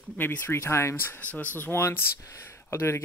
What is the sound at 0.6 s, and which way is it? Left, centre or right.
Speech, left.